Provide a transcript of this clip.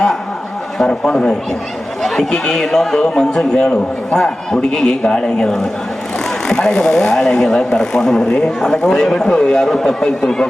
ಕರ್ಕೊಂಡು ಹೋಯ್ತು ಈಕಿಗೆ. ಇನ್ನೊಂದು ಮಂಜುಗ್ ಹೇಳು. ಹುಡುಗಿಗೆ ಗಾಳಿ ಆಗ್ಯದ. ಗಾಳಿ ಆಗ್ಯದ, ಕರ್ಕೊಂಡು ಬರ್ರಿ. ದಯವಿಟ್ಟು ಯಾರು ತಪ್ಪಾಗಿ ತಿಳ್ಕೊ.